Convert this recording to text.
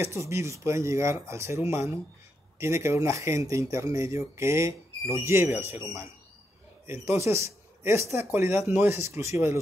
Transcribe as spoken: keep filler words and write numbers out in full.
Estos virus puedan llegar al ser humano, tiene que haber un agente intermedio que lo lleve al ser humano. Entonces, esta cualidad no es exclusiva de los